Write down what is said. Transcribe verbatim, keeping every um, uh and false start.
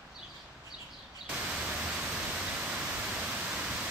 (no speech)